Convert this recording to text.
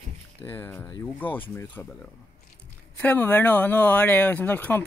Det jo ga oss mye trøbbel i dag. Fremover nå er det jo som sagt kamp.